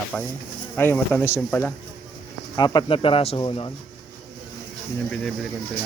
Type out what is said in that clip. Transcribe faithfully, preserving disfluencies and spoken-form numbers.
Tinapay. Ay, matamis yun pala. Apat na piraso ho noon. Yun yung binibili kong tinapay.